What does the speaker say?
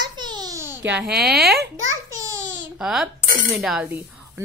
क्या है? डॉल्फिन। अब इसमें डाल दी।